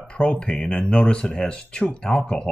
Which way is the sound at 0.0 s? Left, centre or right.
Centre.